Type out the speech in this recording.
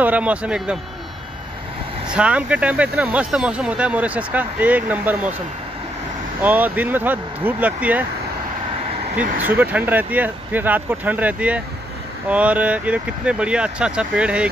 हो रहा मौसम एकदम। शाम के टाइम पे इतना मस्त मौसम होता है मॉरिशस का, एक नंबर मौसम। और दिन में थोड़ा धूप लगती है, फिर सुबह ठंड रहती है, फिर रात को ठंड रहती है। और ये कितने बढ़िया अच्छा अच्छा पेड़ है।